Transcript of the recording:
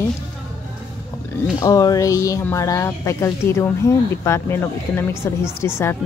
और ये हमारा फैकल्टी रूम है, department of economics और हिस्ट्री साथ।